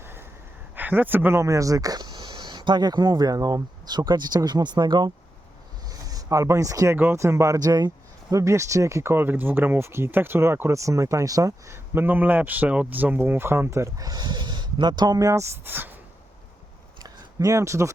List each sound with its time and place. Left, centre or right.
0.0 s a sound: right
0.8 s speech: right
5.9 s speech: right
6.9 s speech: right
7.2 s speech: right
7.6 s speech: right
9.1 s speech: right
11.9 s speech: right
14.0 s speech: right
15.6 s speech: right
17.0 s a sound: right